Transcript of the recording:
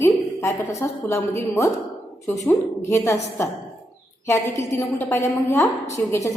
काय करत असतात? फुलामधील मध शोषून घेत असतात. ह्या देखील तिनं कुठं पाहिल्या मग? ह्या शेवग्याच्या.